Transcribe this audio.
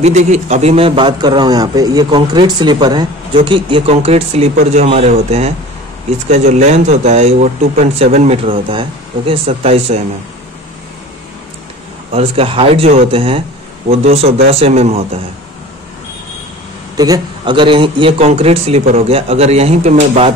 अभी देखिए, अभी मैं बात कर रहा हूँ यहाँ पे, ये कंक्रीट स्लीपर है, जो कि ये कंक्रीट स्लीपर जो हमारे होते हैं, इसका जो लेंथ होता है वो 2.7 मीटर होता है, ओके, 2700 mm, और इसका हाइट जो होते हैं वो 210 mm होता है, ठीक है। अगर यही ये कंक्रीट स्लीपर हो गया, अगर यहीं पे मैं बात